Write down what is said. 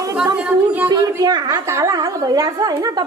एकदम कुटपिट, यहाँ हात हालाहाल भइरहेछ होइन।